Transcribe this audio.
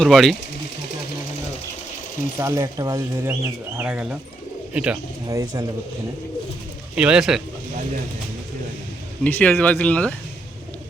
তোর বাড়ি? এটির সাথে আপনার হলো চালে একটা বাজি ধরে আপনার হারা গেল। এটা? হ্যাঁ, এই চালের থেকে। এই বাড়ি আছে? বাজি আছে, নিচে বাজি। নিচে আছে, বাড়ি দিল না?